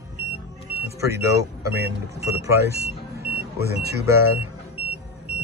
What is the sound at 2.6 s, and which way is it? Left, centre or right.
Vehicle, right.